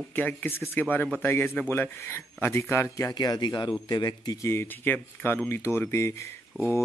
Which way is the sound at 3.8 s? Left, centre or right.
Left.